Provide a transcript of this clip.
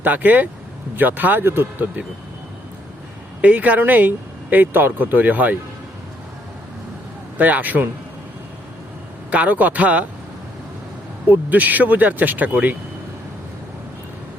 তাকে যথাযথ উত্তর দিব। এই কারণেই এই তর্ক তৈরি হয়। তাই আসুন কারো কথা উদ্দেশ্য বোঝার চেষ্টা করি।